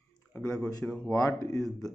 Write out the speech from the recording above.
अगला question, what is